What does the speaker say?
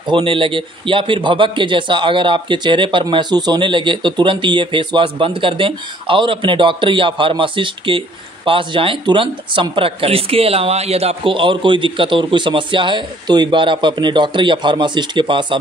होने लगे या फिर भभक के जैसा अगर आपके चेहरे पर महसूस होने लगे तो तुरंत ये फेस वॉश बंद कर दें और अपने डॉक्टर या फार्मासिस्ट के पास जाएं, तुरंत संपर्क करें। इसके अलावा यदि आपको और कोई दिक्कत और कोई समस्या है तो एक बार आप अपने डॉक्टर या फार्मासिस्ट के पास आप।